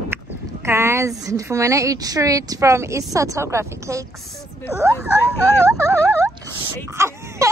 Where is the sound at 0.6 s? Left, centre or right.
Centre.